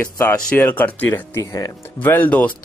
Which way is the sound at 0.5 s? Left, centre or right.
Left.